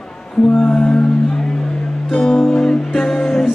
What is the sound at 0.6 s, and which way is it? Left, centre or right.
Music, left.